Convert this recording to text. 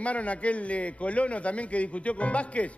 Aquel colono también que discutió con Vázquez.